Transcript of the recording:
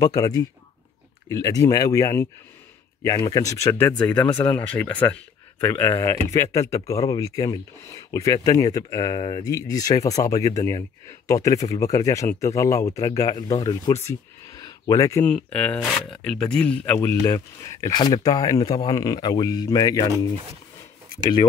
البكرة دي القديمة قوي، يعني ما كانش بشداد زي ده مثلا عشان يبقى سهل، فيبقى الفئة الثالثة بكهرباء بالكامل، والفئة الثانية تبقى دي شايفه صعبة جدا، يعني تقعد تلف في البكرة دي عشان تطلع وترجع الظهر الكرسي. ولكن البديل أو الحل بتاعها ان طبعا أو الماء يعني اللي.